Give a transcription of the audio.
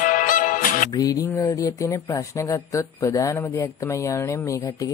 Breeding වලදී ඇති වෙන ප්‍රශ්න ගත්තොත් ප්‍රධානම දෙයක් තමයි යාළුවනේ මේ කට්ටියගේ.